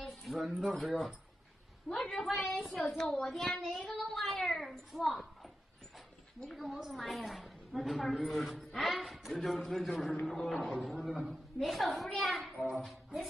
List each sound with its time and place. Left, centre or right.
0.0 s a woman's voice: centre
2.3 s a woman's voice: centre